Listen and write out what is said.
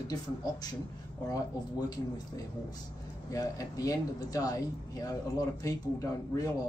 A different option, all right, of working with their horse. You know, at the end of the day, you know, a lot of people don't realise.